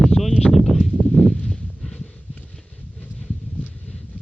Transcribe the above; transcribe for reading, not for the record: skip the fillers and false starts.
Соняшника.